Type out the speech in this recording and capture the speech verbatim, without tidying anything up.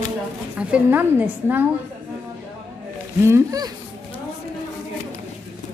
I feel numbness now. Hmm?